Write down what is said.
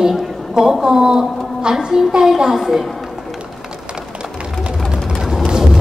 後攻阪神タイガース。